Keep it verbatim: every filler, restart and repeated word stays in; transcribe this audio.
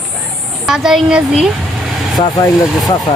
চাচার ইংরেজি। চাচা ইংরেজি চাচা।